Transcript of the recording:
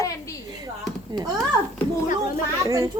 เออหมูลูกมาเป็น